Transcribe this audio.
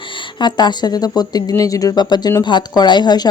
আর তার সাথে তো প্রত্যেক দিনে জুডোর পাপার জন্য ভাত করাই হয়।